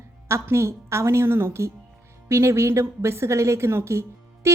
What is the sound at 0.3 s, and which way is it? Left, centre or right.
A woman's voice, right.